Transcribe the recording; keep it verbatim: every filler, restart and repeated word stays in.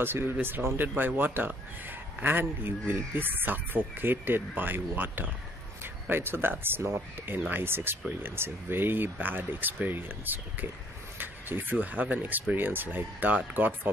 You will be surrounded by water and you will be suffocated by water, right? So that's not a nice experience, a very bad experience. Okay, so if you have an experience like that, God forbid.